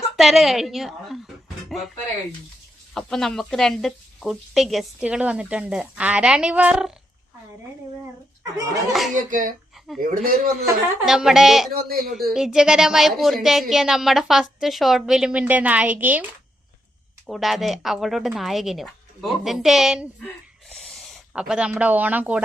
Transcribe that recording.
10:30 കഴിഞ്ഞു. 10:30 കഴിഞ്ഞു. അപ്പൊ നമുക്ക് രണ്ട് കുട്ടി ഗസ്റ്റുകൾ വന്നിട്ടുണ്ട്. ആരാണിവർ? ആരാ നീയൊക്കെ? എവിടുന്ന് കയറി വന്നതാ? നമ്മുടെ എന്തോത്തിന് വന്നേ ഇങ്ങോട്ട്? വിജയകരമായി പൂർത്തിയാക്കിയ നമ്മുടെ ഫസ്റ്റ് ഷോർട്ട് ഫിലിമിന്റെ നായികയും കൂടാതെ അവളുടെ നായകനും. എന്തിന്റെ? അപ്പൊ നമ്മുടെ ഓണം കൂടാ.